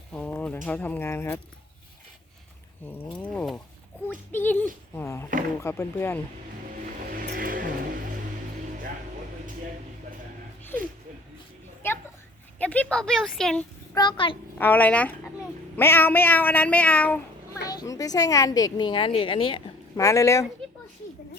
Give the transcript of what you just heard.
โอ้เดี๋ยวเขาทำงานครับ โอ้ ขูดดิน ดูครับเพื่อนๆ เดี๋ยวพี่โปเบลเสียงรอก่อน เอาอะไรนะ แป๊บนึง ไม่เอาไม่เอาอันนั้นไม่เอา ทำไม มันไม่ใช่งานเด็กนี่งานเด็กอันนี้ มาเร็ว พี่โปฉี่กันนะ